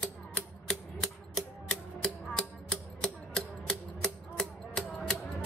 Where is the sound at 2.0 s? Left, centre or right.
Centre.